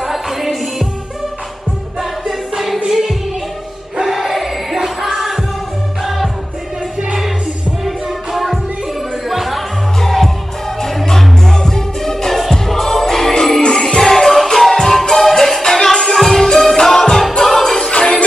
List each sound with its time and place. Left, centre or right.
0.0 s music: centre
2.0 s choir: centre
2.9 s music: centre
4.0 s crowd: centre
6.0 s music: centre
7.8 s music: centre
9.9 s music: centre